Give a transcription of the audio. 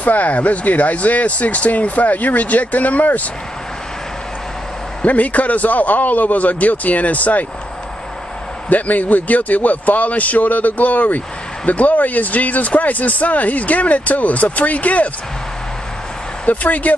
5. Let's get it. Isaiah 16:5. You're rejecting the mercy. Remember, he cut us off. All of us are guilty in his sight. That means we're guilty of what? Falling short of the glory. The glory is Jesus Christ, his son. He's giving it to us, a free gift. The free gift.